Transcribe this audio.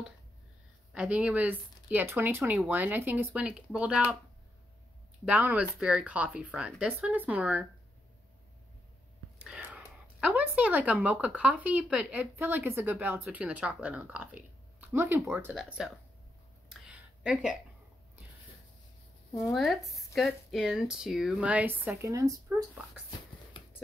I think it was, yeah, 2021, I think is when it rolled out. That one was very coffee front. This one is more, I wouldn't say like a mocha coffee, but I feel like it's a good balance between the chocolate and the coffee. I'm looking forward to that. So, okay. Let's get into my second and Spruce box.